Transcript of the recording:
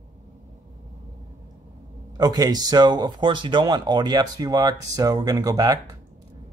Okay, so of course you don't want all the apps to be locked, so we're going to go back.